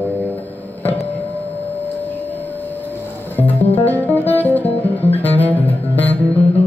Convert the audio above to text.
(no speech)